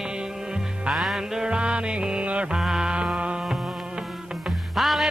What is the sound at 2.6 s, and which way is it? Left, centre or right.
Music, centre.